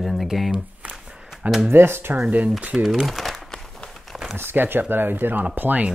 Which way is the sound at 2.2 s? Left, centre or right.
Right.